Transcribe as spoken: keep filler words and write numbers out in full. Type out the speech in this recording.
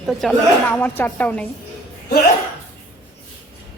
তো চলো এখন আমার চারটাও নেই।